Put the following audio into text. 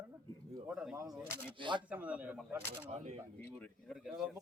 Voter మామూలు party సంబంధం లేదు, పార్టీ సంబంధం లేదు. మీ ఊరే.